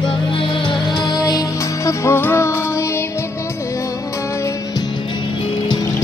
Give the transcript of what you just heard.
Ako'y matamlay.